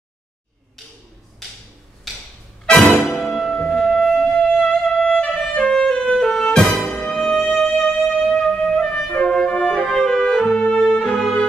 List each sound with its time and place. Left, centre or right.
2.6 s music: centre
3.5 s music: centre
4.9 s music: centre
6.9 s music: left
7.2 s music: centre
9.1 s brass instrument: centre
9.8 s music: centre